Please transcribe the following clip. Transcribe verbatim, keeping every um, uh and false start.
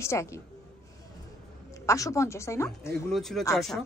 কি পাঁচশো পঞ্চাশ, তাই না? এগুলো ছিল চারশো।